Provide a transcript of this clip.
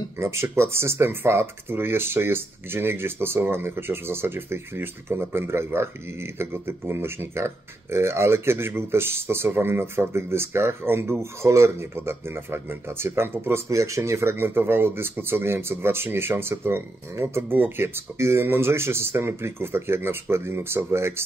Na przykład system FAT, który jeszcze jest gdzieniegdzie stosowany, chociaż w zasadzie w tej chwili już tylko na pendrive'ach i tego typu nośnikach, ale kiedyś był też stosowany na twardych dyskach. On był cholernie podatny na fragmentację. Tam po prostu jak się nie fragmentowało dysku co, nie wiem, co 2-3 miesiące, to, no, to było kiepsko. I mądrzejsze systemy plików, takie jak na przykład Linuxowe.